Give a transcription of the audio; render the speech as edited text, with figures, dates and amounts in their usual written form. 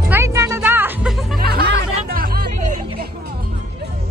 Right, nana da.